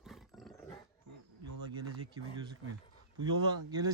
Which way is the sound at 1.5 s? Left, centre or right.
Right.